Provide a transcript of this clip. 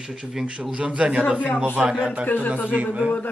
Czy większe urządzenia do Zrobiłam przekrętkę, filmowania, tak to że to żeby nazwijmy. było.